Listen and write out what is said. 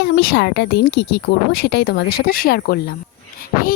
আমি সারাটা দিন কী কী করবো সেটাই তোমাদের সাথে শেয়ার করলাম। হে।